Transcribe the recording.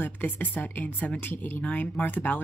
This is set in 1789. Martha Ballard.